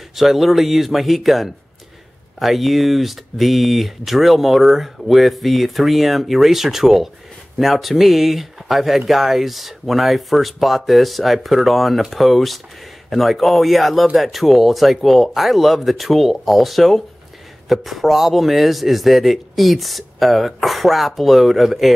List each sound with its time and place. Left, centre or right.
0.1 s speech: centre